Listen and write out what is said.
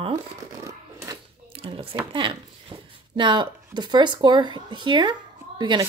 Off. And it looks like that. Now, the first score here, we're going to